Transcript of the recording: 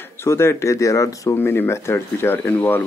So that there are so many methods which are involved.